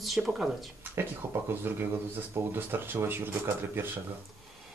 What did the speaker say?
Się pokazać. Jakich chłopaków z drugiego zespołu dostarczyłeś już do kadry pierwszego?